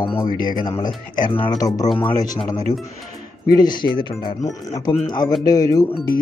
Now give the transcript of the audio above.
Promo video ഒക്കെ നമ്മൾ എറണാകുളത്ത് ഒബ്രോ മാൾ വെച്ച് നടന്നൊരു വീഡിയോ ജസ്റ്റ് ചെയ്തിട്ടുണ്ടായിരുന്നു. അപ്പം അവരുടെ ഒരു